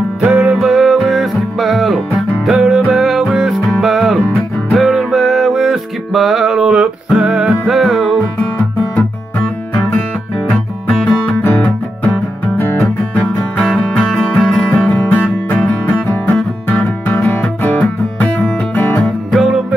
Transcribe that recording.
Turning my whiskey bottle, turning my whiskey bottle, turning my whiskey bottle upside down. Gonna